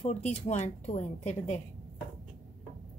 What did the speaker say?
For this one to enter there.